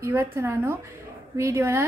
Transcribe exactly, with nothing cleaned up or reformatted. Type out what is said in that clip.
ಇವತ್ತು ನಾನು ವಿಡಿಯೋನ.